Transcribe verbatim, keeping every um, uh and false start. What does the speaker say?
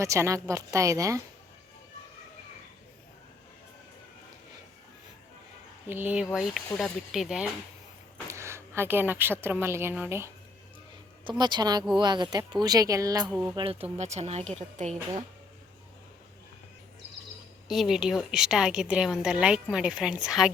ಚೆನ್ನಾಗಿ ಬರ್ತಾ ಇದೆ. ಇಲ್ಲಿ ವೈಟ್ ಕೂಡ ಬಿಟ್ಟಿದೆ. ಹಾಗೆ ನಕ್ಷತ್ರ ಮಲ್ಲಿಗೆ ನೋಡಿ, ತುಂಬ ಚೆನ್ನಾಗಿ ಹೂವಾಗುತ್ತೆ. ಪೂಜೆಗೆಲ್ಲ ಹೂವುಗಳು ತುಂಬ ಚೆನ್ನಾಗಿರುತ್ತೆ ಇದು. ಈ ವಿಡಿಯೋ ಇಷ್ಟ ಆಗಿದ್ದರೆ ಒಂದು ಲೈಕ್ ಮಾಡಿ ಫ್ರೆಂಡ್ಸ್. ಹಾಗೆ.